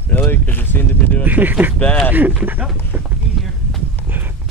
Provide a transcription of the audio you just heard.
Really? Because you seem to be doing just as bad. Nope. Easier.